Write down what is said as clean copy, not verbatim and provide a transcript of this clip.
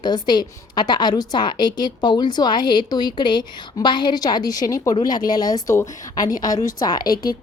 असते. आता आरुषचा एक एक पाऊल जो आहे तो इकडे बाहेरच्या दिशेने पडू लागलेला असतो आणि आरुषचा एक एक.